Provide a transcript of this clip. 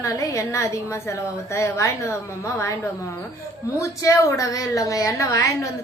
எண்ணெய் அதிகமாக செலவாகும். வாங்கிட்டு வாமாம்மா, வாங்கிட்டு வாமாம்மா, மூச்சே விடவே இல்லைங்க. எண்ணெய் வாங்கிட்டு வந்து.